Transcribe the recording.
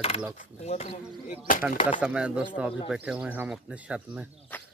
Blogs में। ठंड का समय है दोस्तों, अभी बैठे हुए हैं हम अपने छत में।